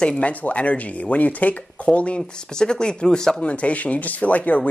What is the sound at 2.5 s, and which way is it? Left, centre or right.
Speech, centre.